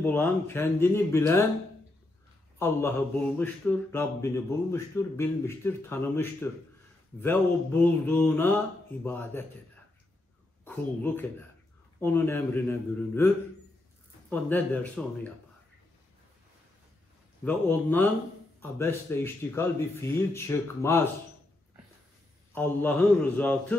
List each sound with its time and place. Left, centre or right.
0.0 s speech: centre
3.3 s speech: centre
10.6 s speech: centre
14.3 s speech: centre
17.5 s speech: centre
22.5 s speech: centre